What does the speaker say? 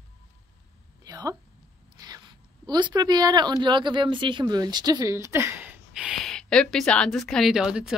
Ja. Ausprobieren und schauen, wie man sich am wohlsten fühlt. Etwas anderes kann ich da dazu.